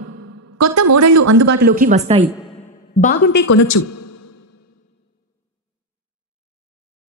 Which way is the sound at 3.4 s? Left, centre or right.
Left.